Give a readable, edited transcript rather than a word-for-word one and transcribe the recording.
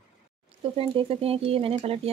तो फ्रेंड देख सकते हैं कि ये मैंने पलट दिया।